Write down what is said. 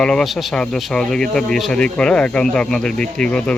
ভালোবাসা, সাহায্য, সহযোগিতা, বিয়ে শাদী করা একান্ত আপনাদের ব্যক্তিগত।